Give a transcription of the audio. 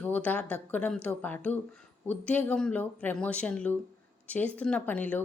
హోదా దక్కడంతో పాటు ఉద్యోగంలో ప్రమోషన్లు, చేస్తున్న పనిలో.